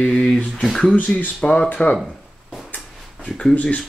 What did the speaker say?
Jacuzzi spa tub. Jacuzzi.